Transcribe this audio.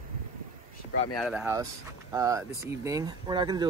She brought me out of the house this evening. We're not gonna do